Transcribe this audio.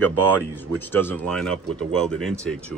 Bodies, which doesn't line up with the welded intake tube.